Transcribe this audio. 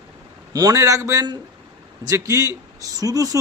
মনে রাখবেন যে কি শুধু।